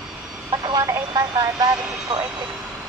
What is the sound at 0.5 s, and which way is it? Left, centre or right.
Speech, right.